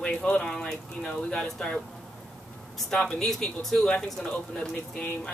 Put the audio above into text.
Wait, hold on, like, you know, we got to start stopping these people too. I think it's going to open up Nick's game.